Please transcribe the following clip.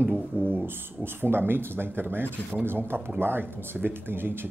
Os fundamentos da internet, então eles vão estar por lá. Então você vê que tem gente.